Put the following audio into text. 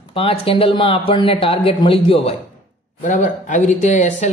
5 કેન્ડલમાં આપણને ટાર્ગેટ મળી ગયો ભાઈ, બરાબર. આવી રીતે એસએલ.